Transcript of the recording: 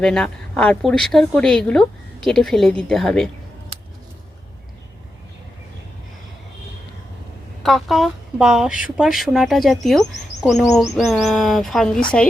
না, আর পরিষ্কার করে এগুলো কেটে ফেলে দিতে হবে। কাকা বা সুপার সোনাটা জাতীয় কোনো ফাঙ্গিসাইড।